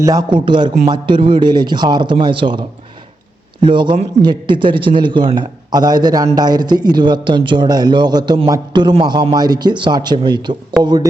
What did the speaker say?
എല്ലാ കൂട്ടുകാർക്കും മറ്റൊരു വീഡിയോയിലേക്ക് ഹാർദമായ സ്വാഗതം. ലോകം ഞെട്ടിത്തരിച്ചു നിൽക്കുകയാണ്. അതായത് 2025ഓടെ ലോകത്ത് മറ്റൊരു മഹാമാരിക്ക് സാക്ഷ്യം വഹിക്കും. കോവിഡ്.